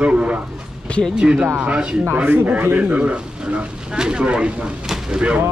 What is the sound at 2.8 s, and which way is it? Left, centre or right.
Speech, right.